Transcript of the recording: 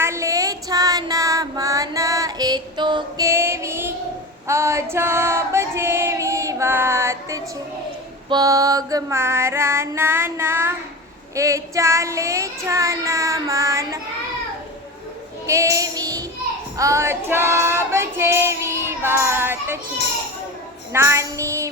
ચાલે છાના માના, એ તો કેવી અજબ જેવી વાત છે. પગ મારા નાના, એ ચાલે છાના માના, કેવી અજબ જેવી વાત છે. નાની.